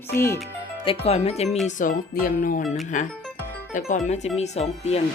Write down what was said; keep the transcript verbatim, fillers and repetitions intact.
ซี่แต่ก่อนมันจะมีสองเตียงนอนนะคะ แต่ก่อนมันจะมีสองเตียง